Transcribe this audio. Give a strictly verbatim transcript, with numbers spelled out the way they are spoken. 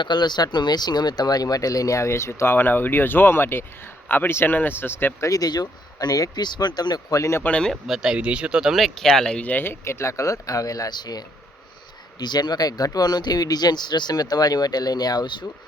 Colour ચાર્ટનું matching અમે તમારી માટે લઈને આવ્યા છીએ. તો આવા નવા વિડીયો જોવા માટે આપણી ચેનલને સબસ્ક્રાઈબ કરી દેજો અને એક પીસ પણ તમને ખોલીને પણ અમે બતાવી દઈશું, તો તમને ખ્યાલ આવી જાય છે કેટલા કલર આવેલા છે. ડિઝાઇનમાં કાંઈ ઘટવાનું નથી એવી ડિઝાઇન સરસ અમે તમારી માટે લઈને આવશું.